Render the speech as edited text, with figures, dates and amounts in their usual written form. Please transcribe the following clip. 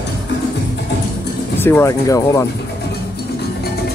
Let's see where I can go. Hold on.